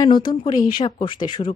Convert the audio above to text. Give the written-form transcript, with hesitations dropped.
নতুন করে হিসাব কষতে শুরু।